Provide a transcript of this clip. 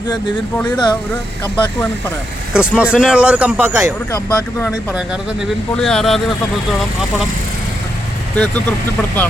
നിവിൻ പോളിയുടെ ഒരു കമ്പാക്ക് വേണമെങ്കിൽ പറയാം. ക്രിസ്മസിനുള്ള ഒരു കമ്പാക്കായോ? ഒരു കമ്പാക്ക് എന്ന് വേണമെങ്കിൽ പറയാം. കാരണം നിവിൻ പോളി ആരാധകരെ സംബന്ധിച്ചിടത്തോളം ആ പടം തീർത്തും തൃപ്തിപ്പെടുത്തുന്നതാണ്.